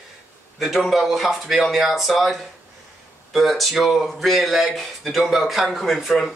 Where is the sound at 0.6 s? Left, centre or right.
Centre.